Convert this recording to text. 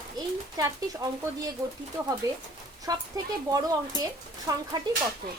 এই চারটি অঙ্ক দিয়ে গঠিত হবে সব থেকে বড় অঙ্কের সংখ্যাটি কত?